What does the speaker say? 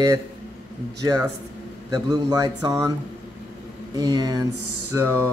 With just the blue lights on. And so